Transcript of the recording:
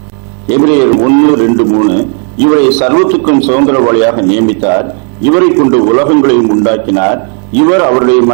எபிரேயர் 1:2-3. இவரை சர்வத்துக்கும் சுதந்திரவாளியாக நியமித்தார். இவரை கொண்டு உலகங்களையும் உண்டாக்கினார். இவர் அவருடைய